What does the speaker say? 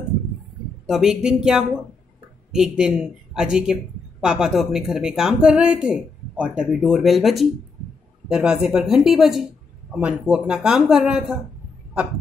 तो अब एक दिन क्या हुआ, एक दिन अजय के पापा तो अपने घर में काम कर रहे थे और तभी डोरबेल बजी, दरवाजे पर घंटी बजी और मनकू अपना काम कर रहा था। अब।